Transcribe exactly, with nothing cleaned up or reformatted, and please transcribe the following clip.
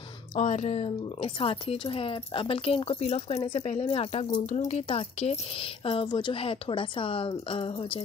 और साथ ही जो है, बल्कि इनको पील ऑफ करने से पहले मैं आटा गूंद लूँगी ताकि वो जो है थोड़ा सा हो जाए।